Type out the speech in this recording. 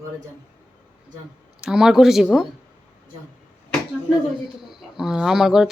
ঘরে যান, যান। আমার ঘরে যাব? যান। আমার ঘরে।